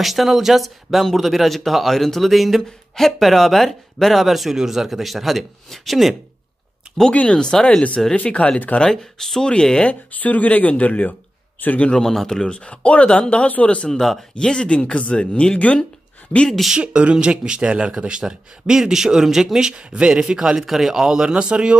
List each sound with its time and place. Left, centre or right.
0.0 s speech: centre
7.2 s speech: centre
8.7 s speech: centre
9.8 s speech: left
11.9 s speech: centre
12.4 s speech: left
13.9 s speech: centre
14.3 s speech: centre
16.7 s speech: centre
19.7 s speech: centre